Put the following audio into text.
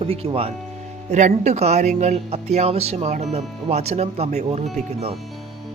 അനുഭവിക്കുവാൻ രണ്ട് കാര്യങ്ങൾ അത്യാവശ്യമാണെന്ന് വചനം നമ്മെ ഓർമ്മിപ്പിക്കുന്നു.